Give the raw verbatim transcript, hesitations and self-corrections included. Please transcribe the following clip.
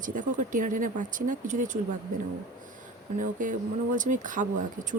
দেখো ওকে টেনে টেনে পাচ্ছি না, কিছুতেই চুল বাঁধবে না ও। মানে ওকে মনে বলছে আমি খাবো আগে চুল।